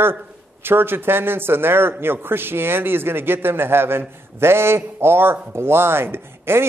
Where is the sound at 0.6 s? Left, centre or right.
Right.